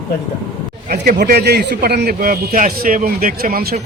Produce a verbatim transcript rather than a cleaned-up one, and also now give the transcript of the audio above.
রাজিদা। আজকে ভোটে যে ইউসুফ পাঠান বুথে আসছে এবং দেখছে মানুষের।